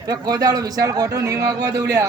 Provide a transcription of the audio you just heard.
તો કોઈ દાડો વિશાલ કોટો નહીં વાગવા દઉં લ્યા.